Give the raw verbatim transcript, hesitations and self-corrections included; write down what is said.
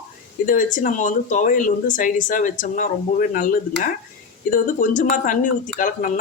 இதை வச்சு நம்ம வந்து துவையல் வந்து சைடிஷாக வச்சோம்னா ரொம்பவே நல்லதுங்க. இதை வந்து கொஞ்சமாக தண்ணி ஊற்றி கலக்கினோம்னா.